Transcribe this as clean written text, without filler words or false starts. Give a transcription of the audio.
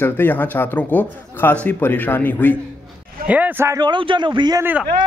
चलते यहां छात्रों को खासी परेशानी हुई। हे साइड वाला।